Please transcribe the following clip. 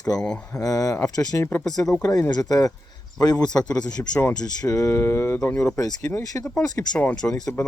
A wcześniej propozycja do Ukrainy, że te województwa, które chcą się przyłączyć do Unii Europejskiej, no i się do Polski przyłączą, niech sobie będą.